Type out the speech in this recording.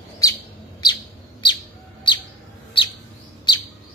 (no speech)